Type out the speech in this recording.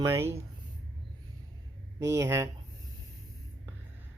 ไหม นี่ฮะ